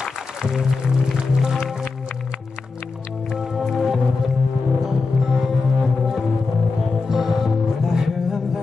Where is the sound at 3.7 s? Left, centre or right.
Centre.